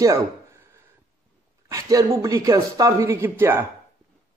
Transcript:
تاعو، احترموا بلي كان star في l'équipe تاعه.